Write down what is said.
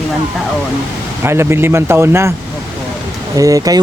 5 taon. Ay, 15 taon na. Opo. Eh, kayo.